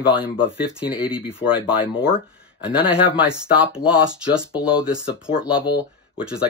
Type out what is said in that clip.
Volume above 1580 before I buy more. And then I have my stop loss just below this support level, which is like